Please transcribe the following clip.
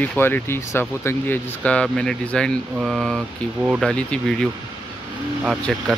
Quality साफो तंगी है, जिसका मैंने डिज़ाइन की वो डाली थी वीडियो, आप चेक कर।